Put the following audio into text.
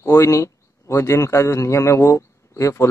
कोई नहीं, वो जिनका जो नियम है वो ये फॉलो।